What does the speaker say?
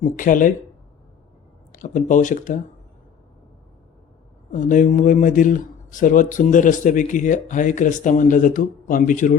मुख्यालय आपण पाहू शकता. नवी मुंबईमधील सर्वात सुंदर रस्त्यापैकी हा एक रस्ता मानला जातो, palm beach road.